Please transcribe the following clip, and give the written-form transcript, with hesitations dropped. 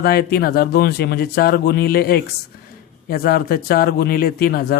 आहे 3200, म्हणजे 4 गुणिले एक्स, याचा अर्थ 4 गुणिले 3000.